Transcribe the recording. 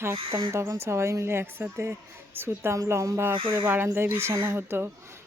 থাকতাম তখন সবাই মিলে একসাথে শুতাম, লম্বা করে বারান্দায় বিছানা হতো।